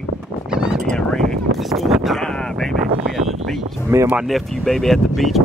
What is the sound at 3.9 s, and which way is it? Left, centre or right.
Speech, right.